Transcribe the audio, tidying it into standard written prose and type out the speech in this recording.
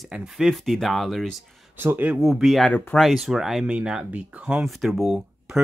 and $50. So it will be at a price where I may not be comfortable